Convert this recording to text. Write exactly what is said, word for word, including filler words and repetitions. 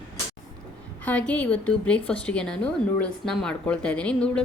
ಹಾಗೆ ಇವತ್ತು ಬ್ರೇಕ್ಫಾಸ್ಟಿಗೆ ನಾನು ನೂಡಲ್ಸ್ನ ಮಾಡ್ಕೊಳ್ತಾ ಇದ್ದೀನಿ. ನೂಡಲ್ಸ್.